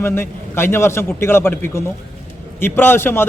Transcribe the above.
എന്ന് കഴിഞ്ഞ വർഷം കുട്ടികളെ പഠിപ്പിക്കുന്നു. ഇപ്രാവശ്യം അത്.